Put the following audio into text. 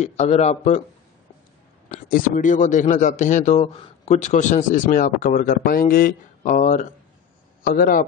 अगर आप इस वीडियो को देखना चाहते हैं तो कुछ क्वेश्चंस इसमें आप कवर कर पाएंगे, और अगर आप।